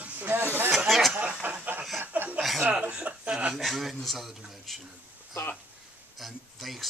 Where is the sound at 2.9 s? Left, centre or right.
Right.